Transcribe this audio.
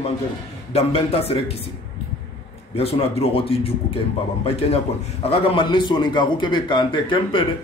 Manken dambenta sere kisi. Be suna duro goti jukku ke mpaba mbay kenya kon. Aga ga malni soninka ko kebe kante kempe de.